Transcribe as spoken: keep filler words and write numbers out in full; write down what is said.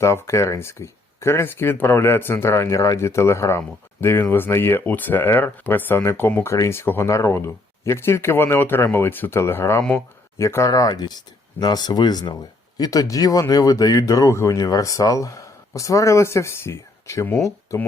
Став Керенський. Керенський відправляє Центральній Раді телеграму, де він визнає У Ц Р представником українського народу. Як тільки вони отримали цю телеграму, яка радість, нас визнали. І тоді вони видають другий універсал. Посварилися всі. Чому? Тому